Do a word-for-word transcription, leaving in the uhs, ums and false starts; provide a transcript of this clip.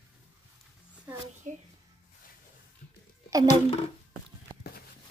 So here. And then.